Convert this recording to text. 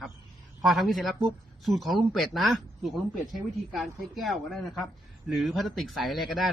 ครับ พอทำนี้เสร็จแล้วปุ๊บสูตรของลุงเป็ดนะสูตรของลุงเป็ดใช้วิธีการใช้แก้วก็ได้นะครับ หรือพลาสติกใสอะไรก็ได้